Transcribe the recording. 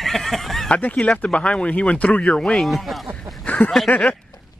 I think he left it behind when he went through your wing. Oh, no. Right here.